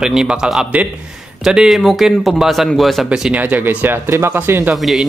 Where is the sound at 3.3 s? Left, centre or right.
Right.